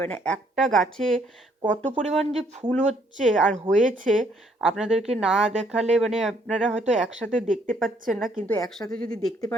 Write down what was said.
মানে একটা গাছে কত পরিমাণ যে ফুল হচ্ছে আর হয়েছে আপনাদেরকে না দেখালে মানে আপনারা হয়তো একসাথে দেখতে পাচ্ছেন না, কিন্তু একসাথে যদি দেখতে।